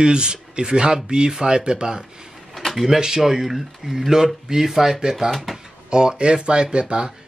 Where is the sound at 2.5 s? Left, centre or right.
Centre.